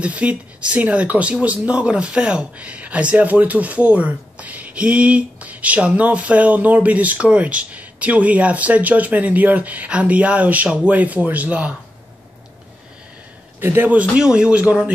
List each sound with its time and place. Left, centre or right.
0.0 s speech: centre
13.6 s speech: right